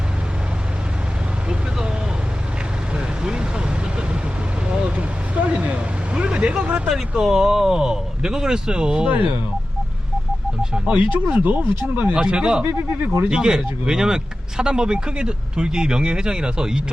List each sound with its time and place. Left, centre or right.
2.9 s vehicle: right
4.7 s vehicle: right
6.2 s vehicle: right
7.1 s speech: centre
9.0 s speech: right
10.8 s speech: right
11.3 s speech: right
12.1 s speech: right
12.6 s speech: right
13.3 s speech: centre